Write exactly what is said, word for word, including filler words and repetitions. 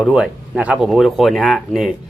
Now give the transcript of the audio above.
ด้วยนะครับผมทุกคนนะฮะนี่